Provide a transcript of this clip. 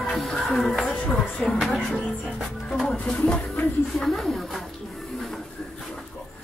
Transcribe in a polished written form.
Все, не хочу, вообще не хочу. Вот секрет профессиональной укладки.